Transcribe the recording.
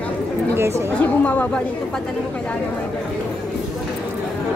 Guys, kasi bumababa dito, pantalon ko kailangan may.